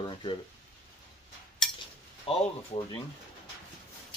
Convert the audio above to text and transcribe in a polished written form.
Inch rivet. All of the forging.